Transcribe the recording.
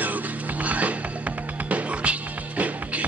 No fly.